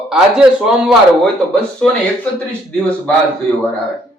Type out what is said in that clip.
આજે સોમવાર હોય તો 231 દિવસ બાદ કયો વાર આવે?